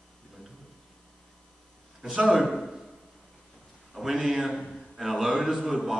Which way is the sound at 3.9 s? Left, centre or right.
Centre.